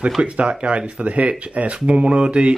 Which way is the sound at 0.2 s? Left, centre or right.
Right.